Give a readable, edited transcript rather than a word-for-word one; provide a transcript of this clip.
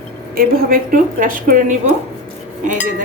এভাবে একটু ক্রাশ করে নিব। এই যে।